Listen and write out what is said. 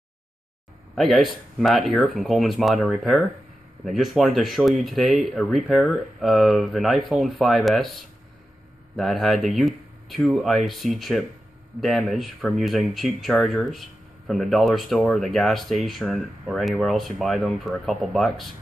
Hi guys, Matt here from Coleman's Mod and Repair, and I just wanted to show you today a repair of an iPhone 5S that had the U2 IC chip damage from using cheap chargers from the dollar store, the gas station, or anywhere else you buy them for a couple bucks.